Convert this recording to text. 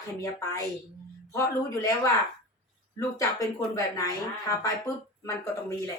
ให้เมียไป เพราะรู้อยู่แล้วว่า ลูกจะเป็นคนแบบไหนถ้าไปปุ๊บมันก็ต้องมีแหละ